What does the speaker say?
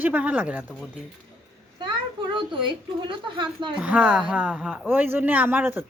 বেশি বাসা লাগে না তো বৌদি। তারপরেও তো একটু হলেও তো হাত নাড়াতে হয়। হ্যাঁ হ্যাঁ হ্যাঁ, ওই জন্য আমারও তো।